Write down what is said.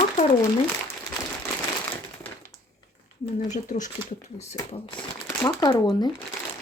Макарони. У мене вже трошки тут висипалося. Макарони.